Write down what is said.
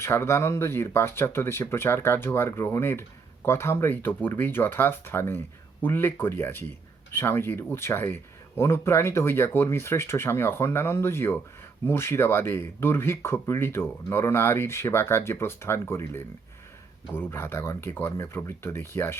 সারদানন্দজির পাশ্চাত্য দেশে প্রচার কার্যভার গ্রহণের কথা আমরা ইতপূর্বেই যথাস্থানে উল্লেখ করিয়াছি। স্বামীজির উৎসাহে অনুপ্রাণিত হইয়া কর্মী শ্রেষ্ঠ স্বামী অখণ্ডানন্দজিও মুর্শিদাবাদে দুর্ভিক্ষ পীড়িত নরনারীর সেবা কার্যে প্রস্থান করিলেন। গুরু ভ্রাতাগণকে কর্মে প্রবৃত্ত দেখিয়া